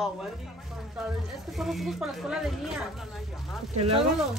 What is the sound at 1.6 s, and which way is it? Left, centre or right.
Speech, centre.